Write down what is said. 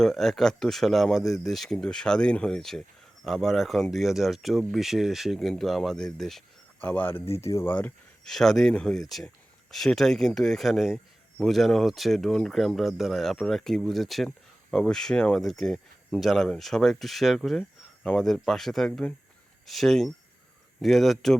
71 সালে আমাদের দেশ কিন্তু স্বাধীন হয়েছে। আবার এখন 2024-এ এসে কিন্তু আমাদের দেশ আবার দ্বিতীয়বার স্বাধীন হয়েছে। সেটাই কিন্তু এখানে বোঝানো হচ্ছে ড্রোন ক্যামেরার দ্বারা। আপনারা কি বুঝেছেন অবশ্যই আমাদেরকে জানাবেন। সবাই একটু শেয়ার করে আমাদের পাশে থাকবেন। সেই 2024।